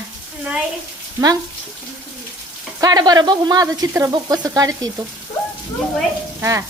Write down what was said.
नाही. मग काढ बरं बघू, माझं चित्र बघ कसं काढते तू. हा.